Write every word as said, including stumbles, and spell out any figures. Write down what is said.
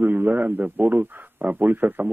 உள்ள அந்த போரூர் போலீசார் சம்பவ